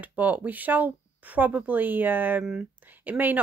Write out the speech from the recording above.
But we shall probably, it may not